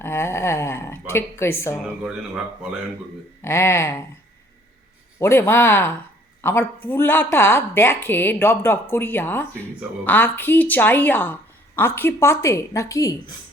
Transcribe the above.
হ্যাঁ, ঠিক কইছ। সিংহ গর্জনে বাঘ পলায়ন করবে। হ্যাঁ, ওরে মা, আমার পুলাটা দেখে ডব ডব করিয়া, সিংহ আখি চাইয়া আখি পাতে নাকি।